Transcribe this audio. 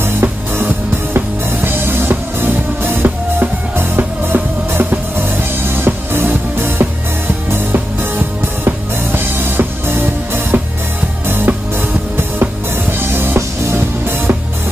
(no speech)